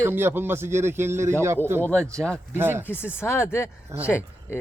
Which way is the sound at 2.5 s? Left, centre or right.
Centre.